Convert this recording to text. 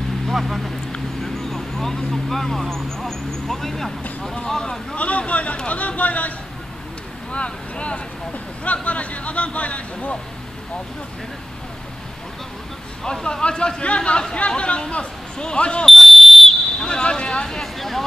Bırak bende. Emrullah aldın topu verme abi. Kolayını yapma. Adam paylaş, adam paylaş. Bırak barajı, adam paylaş. Aç aç aç. Diğer taraf, diğer taraf. Olmaz. Sol, aç. Sol. Hadi, hadi.